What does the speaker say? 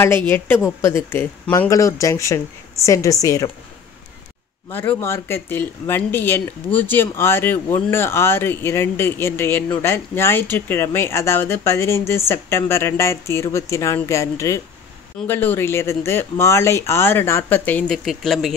காலை 8:30க்கு மங்களூர் ஜங்ஷன் சென்று சேரும். மறுமார்க்கத்தில் வண்டி எண் 06162 என்ற எண்ணுடன் ஞாயிற்றுக்கிழமை, அதாவது 15 செப்டம்பர் 2024 அன்று மங்களூரிலிருந்து மாலை 6:45க்கு கிளம்புகிறது.